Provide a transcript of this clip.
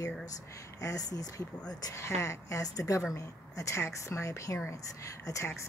Years as these people attack, as the government attacks my appearance, attacks.